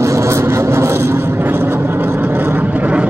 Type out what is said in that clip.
(no speech)